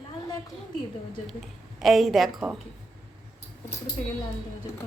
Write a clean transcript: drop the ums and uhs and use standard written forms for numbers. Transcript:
লাল এখনো দিয়ে দেওয়া যাবে। এই দেখো। উপরে থেকে লাল দেওয়া যাবে।